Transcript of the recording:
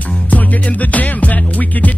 Told you in the jam that we could get.